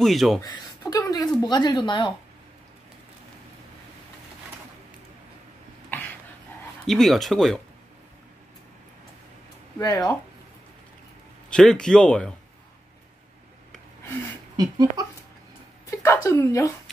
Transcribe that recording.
이브이죠. 포켓몬 중에서 뭐가 제일 좋나요? 이브이가 최고예요. 왜요? 제일 귀여워요. 피카츄는요?